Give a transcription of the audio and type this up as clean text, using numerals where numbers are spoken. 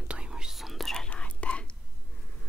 Duymuşsundur herhalde.